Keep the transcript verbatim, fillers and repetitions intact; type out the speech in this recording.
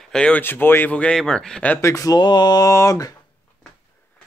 Hey, yo, it's your boy Evil Gamer. Epic vlog!